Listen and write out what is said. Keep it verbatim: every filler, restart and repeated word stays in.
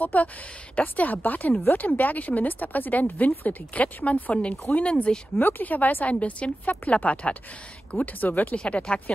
Gruppe, dass der baden-württembergische Ministerpräsident Winfried Kretschmann von den Grünen sich möglicherweise ein bisschen verplappert hat. Gut, so wirklich hat der Tag